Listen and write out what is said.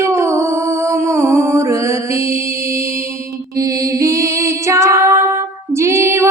तू मूर्ती. देवीच्या जीव.